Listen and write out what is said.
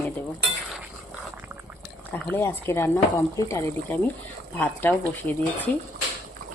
দেবো। তাহলে আজকে রান্না কমপ্লিট। আর এদিকে আমি ভাতটাও বসিয়ে দিয়েছি।